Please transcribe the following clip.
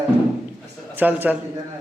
चल चल.